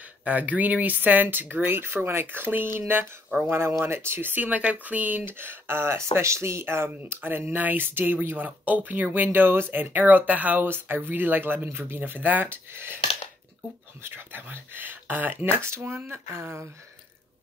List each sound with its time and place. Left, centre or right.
0.2 s speech: right
3.4 s speech: right
5.9 s speech: right
10.7 s speech: right
14.0 s speech: right
15.6 s speech: right